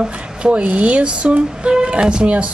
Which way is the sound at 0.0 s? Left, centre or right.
Right.